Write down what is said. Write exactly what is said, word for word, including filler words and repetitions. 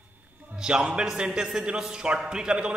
Jumble সেন্টেন্সের জন্য short trick আমি তোমাদের।